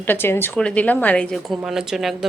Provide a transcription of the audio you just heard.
Change করে দিলাম। আর এই যে ঘুমানোর জন্য একদম।